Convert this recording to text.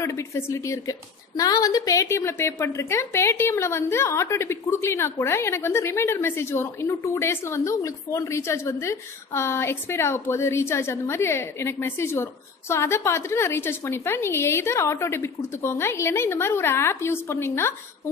Debit facility இருக்கு. நான் வந்து பேடிஎம்ல பே பண்ணிருக்கேன். பேடிஎம்ல வந்து ஆட்டோ டெபிட் கொடுக்கலினா கூட எனக்கு வந்து ரிமைண்டர் மெசேஜ் வரும். இன்னும் 2 டேஸ்ல வந்து உங்களுக்கு ஃபோன் ரீசார்ஜ் வந்து எக்ஸ்பைர் ஆக போகுது ரீசார்ஜ், அந்த மாதிரி எனக்கு மெசேஜ் வரும். ஸோ அதை பார்த்துட்டு நான் ரீசார்ஜ் பண்ணிப்பேன். நீங்கள் either auto debit கொடுத்துக்கோங்க, இல்லைன்னா இந்த மாதிரி ஒரு ஆப் யூஸ் பண்ணீங்கன்னா.